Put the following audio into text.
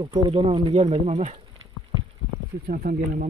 Çok dolu donanımlı gelmedim ama sırt çantam gene.